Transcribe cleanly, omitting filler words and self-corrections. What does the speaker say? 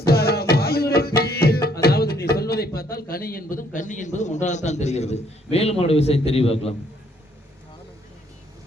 அதாவது நீ சொல்வதை பார்த்தால் கனி என்பதும் கன்னி என்பதும் ஒன்றாகத்தான் தெரிகிறது. மேலும் அவருடைய விஷயத்தை தெளிவாக்கலாம்.